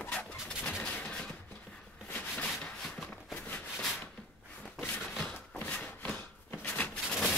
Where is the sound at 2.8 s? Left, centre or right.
Centre.